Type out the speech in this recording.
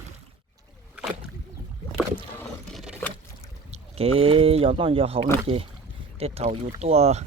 Kev yos noj yos haus no ces tej thaum yus tuaj.